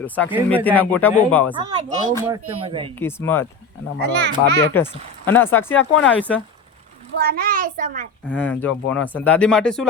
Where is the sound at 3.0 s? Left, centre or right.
Centre.